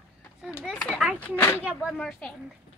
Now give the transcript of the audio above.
So this is, I can only get one more thing.